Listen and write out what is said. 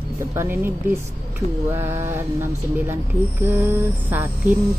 Depan ini bis 2693 Satin.